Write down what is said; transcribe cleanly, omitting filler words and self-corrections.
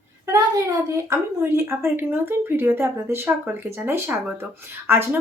রাধে রাধে, আমি ময়ূরী, আবার একটি নতুন ভিডিওতে আপনাদের সকলকে জানাই স্বাগত। আজ না।